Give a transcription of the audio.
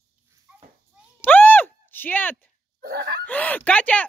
А! Чет! Катя!